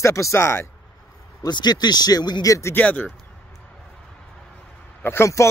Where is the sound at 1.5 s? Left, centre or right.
Left.